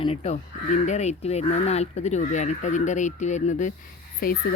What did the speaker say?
കേട്ടോ. ഇതിന്റെ റേറ്റ് വരുന്നത് 40 രൂപയാണ് കേട്ടോ. ഇതിന്റെ റേറ്റ് വരുന്നത്. സൈസ്.